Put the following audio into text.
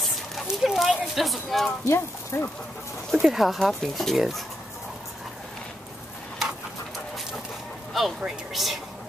You can write. Doesn't know. Yeah, sure. Look at how hopping she is. Oh, great, yours.